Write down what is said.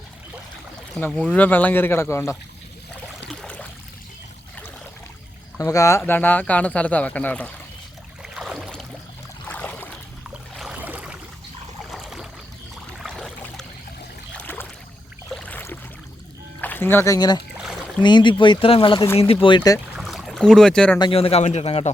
അങ്ങനെ മുഴുവൻ വെള്ളം കയറി കിടക്കുവാ. നമുക്ക് ആ ദാണ്ട് ആ കാണുന്ന സ്ഥലത്താണ് വെക്കണ്ട കേട്ടോ. നിങ്ങളൊക്കെ ഇങ്ങനെ നീന്തിപ്പോയി ഇത്രയും വെള്ളത്തിൽ നീന്തിപ്പോയിട്ട് കൂട് വെച്ചവരുണ്ടെങ്കിൽ ഒന്ന് കമൻറ്റ് ഇടണം കേട്ടോ.